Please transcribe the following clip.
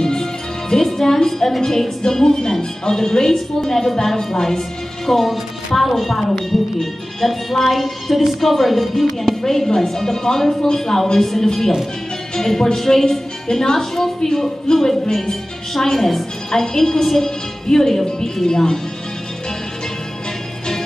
This dance imitates the movements of the graceful meadow butterflies called paro-parong bukid that fly to discover the beauty and fragrance of the colorful flowers in the field. It portrays the natural fluid grace, shyness, and inquisitive beauty of being young.